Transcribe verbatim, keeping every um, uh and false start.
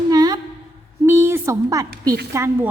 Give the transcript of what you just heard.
นับ มีสมบัติปิดการบวก